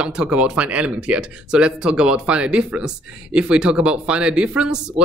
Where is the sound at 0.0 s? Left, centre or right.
Centre.